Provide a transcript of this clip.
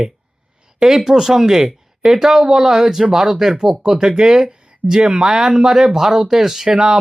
এই প্রসঙ্গে এটাও বলা হয়েছে ভারতের পক্ষ থেকে যে মায়ানমারে ভারতের সেনা